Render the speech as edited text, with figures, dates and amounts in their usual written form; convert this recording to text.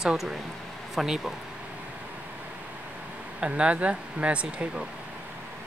Soldering for Nebo. Another messy table.